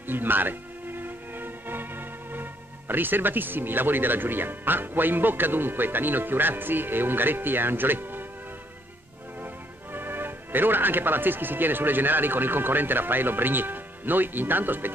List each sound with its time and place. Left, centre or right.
0.0 s speech: right
9.9 s speech: right